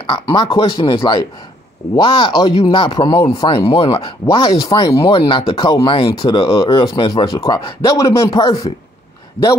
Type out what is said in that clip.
My question is, like, why are you not promoting Frank Martin? Like, why is Frank Martin not the co-main to the Errol Spence versus Crawford? That would have been perfect. That